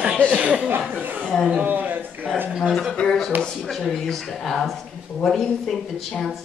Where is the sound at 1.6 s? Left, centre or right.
Right.